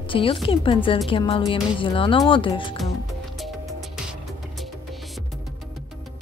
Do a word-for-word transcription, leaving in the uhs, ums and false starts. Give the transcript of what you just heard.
Cieniutkim pędzelkiem malujemy zieloną łodyżkę.